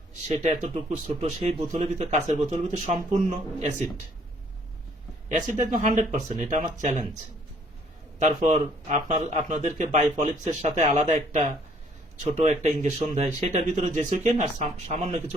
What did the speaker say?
সেটা এতটুকু ছোট, সেই বোতলের ভিতরে, কাঁচের বোতলের ভিতরে সম্পূর্ণ অ্যাসিড, অ্যাসিড একদম 100%, এটা আমার চ্যালেঞ্জ। তারপর আপনাদেরকে বাইপলিপসের সাথে আলাদা একটা ছোট একটা ইঞ্জেকশন দেয়, সেটার ভিতরে জেসোকেন আর সামান্য কিছু।